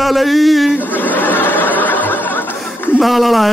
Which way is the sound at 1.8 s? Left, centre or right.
Left.